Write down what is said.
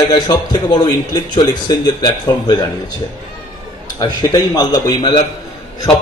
জায়গায় সব থেকে বড় ইন্টেলেকচুয়াল এক্সচেঞ্জের প্ল্যাটফর্ম হয়ে দাঁড়িয়েছে। আর সেটাই মালদা বইমেলার সব।